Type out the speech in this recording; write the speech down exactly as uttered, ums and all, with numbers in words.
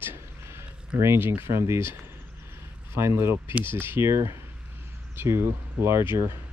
Ranging from these fine little pieces here to larger.